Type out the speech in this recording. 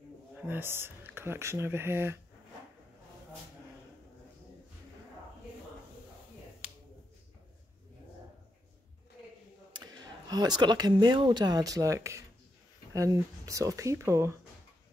And this collection over here. Oh, it's got like a mill, Dad, look. And sort of people.